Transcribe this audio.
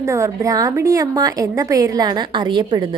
ബ്രാഹ്മിണിയമ്മ എന്ന പേരിലാണ് അറിയപ്പെടുന്നത്.